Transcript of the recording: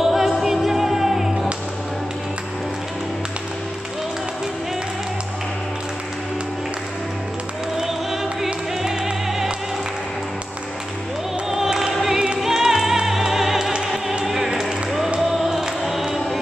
Every day. Oh, every day. Oh, every day. Oh, every day. Oh, every